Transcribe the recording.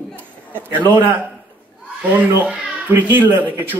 E allora con Turi Killer che ci